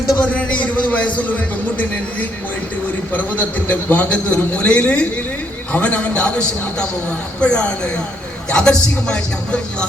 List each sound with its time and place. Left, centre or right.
0.2 s a man's voice: centre
3.1 s a man's voice: left